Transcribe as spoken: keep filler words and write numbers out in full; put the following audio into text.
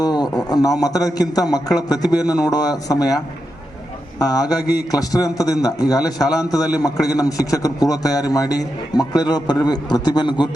ನಾವು ಮಾತಾಡೋದಕ್ಕಿಂತ ಮಕ್ಕಳ ಪ್ರತಿಭೆಯನ್ನು ನೋಡುವ ಸಮಯ. ಆ, ಹಾಗಾಗಿ ಕ್ಲಸ್ಟರ್ ಹಂತದಿಂದ ಈಗಾಗಲೇ ಶಾಲಾ ಹಂತದಲ್ಲಿ ಮಕ್ಕಳಿಗೆ ನಮ್ಮ ಶಿಕ್ಷಕರು ಪೂರ್ವ ತಯಾರಿ ಮಾಡಿ ಮಕ್ಕಳಿರುವ ಪರಿ ಪ್ರತಿಭೆಯನ್ನು ಗುರುತಿಸಿ.